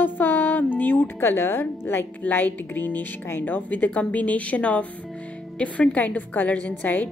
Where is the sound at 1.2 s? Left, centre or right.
Left.